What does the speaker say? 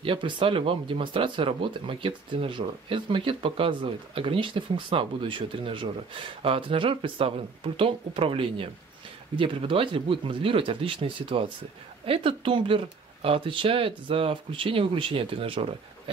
Я представлю вам демонстрацию работы макета тренажера. Этот макет показывает ограниченный функционал будущего тренажера. Тренажер представлен пультом управления, где преподаватель будет моделировать различные ситуации. Этот тумблер отвечает за включение и выключение тренажера.